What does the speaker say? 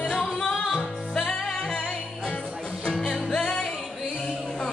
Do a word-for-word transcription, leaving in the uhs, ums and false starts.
Little more faith, and baby.